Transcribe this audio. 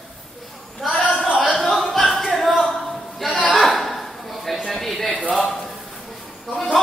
大家好，走，把接着。接下来，全体对走。